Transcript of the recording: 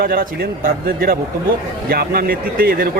যারা ছিলেন তাদের যেটা বক্তব্য যে আপনার নেতৃত্বে এদের উপর।